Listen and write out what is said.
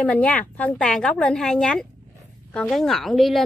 Mình nha, phân tàn gốc lên hai nhánh. Còn cái ngọn đi lên.